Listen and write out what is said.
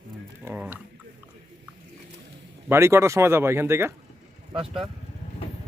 ও। বাড়ি কটার সময় যাবো এখান থেকে? 5টা।